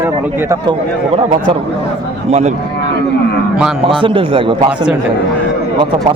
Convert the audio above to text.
ভালো গেট তো হবে না, বাচ্চার মানে মান। পার্সেন্টেজ লাগবে, পার্সেন্টেজ লাগবে বাচ্চা।